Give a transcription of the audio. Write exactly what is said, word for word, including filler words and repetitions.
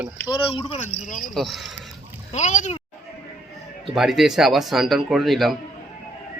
তো বাড়িতে এসে আবার স্নান টান করে নিলাম।